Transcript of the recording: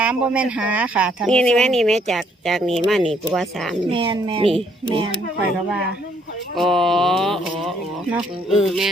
3บ่แม่นหาค่ะท่าน นี่นี่แม่นี่แม่จากนี่มานี่กูว่าสาม แมนแมน นี่ แมนข่อยก็ว่า อ๋ออ๋ออ๋อ เนาะ เออแม่